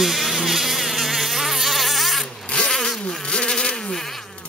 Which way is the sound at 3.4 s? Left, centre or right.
Centre.